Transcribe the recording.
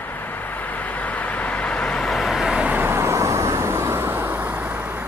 (no speech)